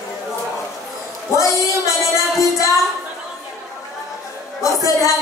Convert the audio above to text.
Wai manena pita. Wasaidia.